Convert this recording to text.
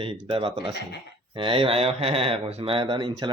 দুটাই বাটত আছিল। এই মায়ে হে হে কৈছে, মায়ে তাৰমানে ইনচালৰ।